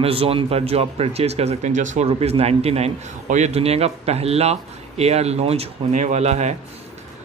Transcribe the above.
Amazon पर, जो आप परचेज़ कर सकते हैं जस्ट फॉर ₹99। और ये दुनिया का पहला AR launch होने वाला है।